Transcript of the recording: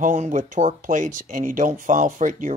Hone with torque plates and you don't file frit your